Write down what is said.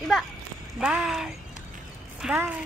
Iba. Bye. Bye.